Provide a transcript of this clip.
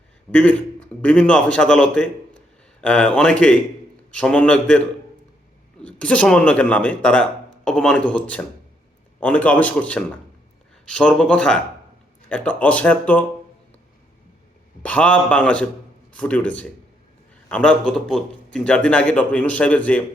বিভিন্ন অফিস আদালতে অনেকেই সমন্বয়কদের, কিছু সমন্বয়কের নামে তারা অপমানিত হচ্ছেন, অনেকে অফিস করছেন না। সর্বকথা একটা অসহায়ত্ব ভাব বাংলাদেশে ফুটে উঠেছে। আমরা গত 3-4 দিন আগে ডক্টর ইউনূস সাহেবের যে